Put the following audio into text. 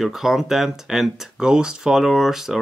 your content, and ghost followers.